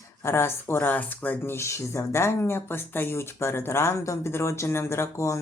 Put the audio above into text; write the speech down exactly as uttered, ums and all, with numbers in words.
Раз у раз складніші завдання постають перед Рандом, відродженим драконом.